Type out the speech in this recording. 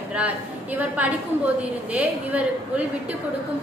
என்றார். இவர் படிக்கும் போது இருந்தே இவருக்குள் விட்டு கொடுக்கும்.